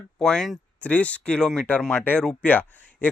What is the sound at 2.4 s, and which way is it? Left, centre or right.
Speech, left.